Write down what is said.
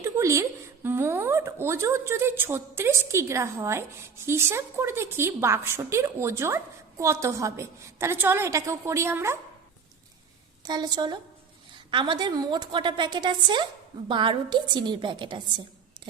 প্যাকেটগুলির মোট ওজন যদি 36 কিগ্রা হয়, হিসাব করে দেখি বাক্সটির ওজন কত হবে। তাহলে চলো এটাকেও করি আমরা। তাহলে চলো, আমাদের মোট কটা প্যাকেট আছে? 12টি চিনির প্যাকেট আছে।